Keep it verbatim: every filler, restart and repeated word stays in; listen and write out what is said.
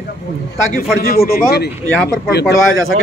ताकि फर्जी वोटों का यहाँ पर पड़वाया जा सके।